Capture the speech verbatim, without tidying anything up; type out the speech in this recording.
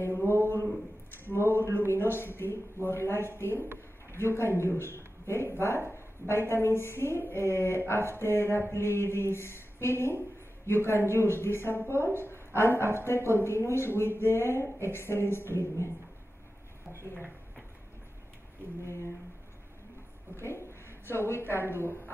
More, more luminosity, more lighting, you can use, okay? But vitamin C, uh, after apply this peeling, you can use these ampoules and after continues with the excellence treatment. Here. In the, okay? So we can do.